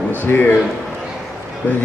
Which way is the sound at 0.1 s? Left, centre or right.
Left.